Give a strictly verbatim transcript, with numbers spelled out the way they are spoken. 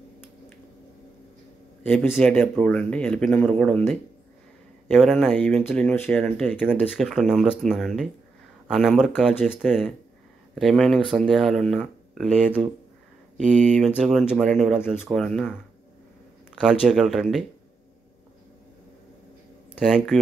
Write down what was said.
APCRDA approval అండి. LP number కూడా ఉంది. ఎవరైనా ఈ వెంచర్లో ఇన్వెస్ట్ చేయాలంటే కింద డిస్క్రిప్షన్లో నెంబర్ ఇస్తున్నానండి. ఆ నెంబర్కి కాల్ చేస్తే రిమైనింగ్ సందేహాలు ఉన్నా, లేదు ఈ వెంచర్ గురించి మరిన్ని వివరాలు తెలుసుకోవాలన్నా కాల్ చేయగలరండి. Thank you.